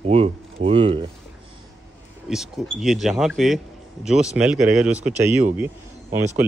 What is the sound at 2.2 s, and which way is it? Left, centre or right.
Speech, centre.